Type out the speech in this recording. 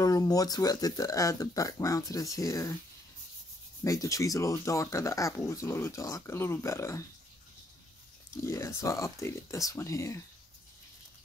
A little more to it. I did to add the background to this here. Make the trees a little darker, the apples a little darker, a little better. Yeah, so I updated this one here.